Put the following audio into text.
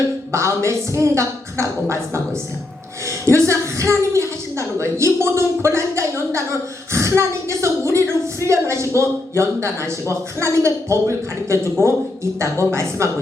마음에 생각하라고 말씀하고 있어요. 이것은 하나님이 하신다는 거예요. 이 모든 고난과 연단은 하나님께서 우리를 훈련하시고 연단하시고 하나님의 법을 가르쳐주고 있다고 말씀하고.